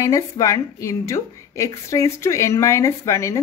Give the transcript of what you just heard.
Minus one into x raise to n minus വണ്ണിന്.